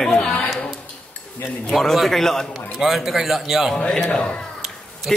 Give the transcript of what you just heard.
Ngon hơn tiết canh lợn. Ngon hơn tiết canh lợn nhiều.